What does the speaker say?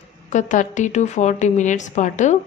ఒక 30 to 40 minutes పాటు.